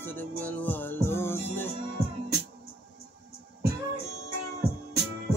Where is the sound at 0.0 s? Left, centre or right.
Centre.